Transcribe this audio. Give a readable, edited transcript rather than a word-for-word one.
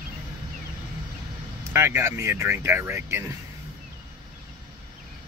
I got me a drink, I reckon.